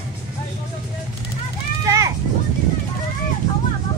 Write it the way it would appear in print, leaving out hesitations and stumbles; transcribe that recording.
对。